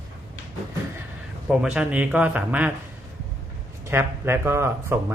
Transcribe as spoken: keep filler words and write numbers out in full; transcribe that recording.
โปรโมชั่นนี้ก็สามารถ แคปและก็ส่งมา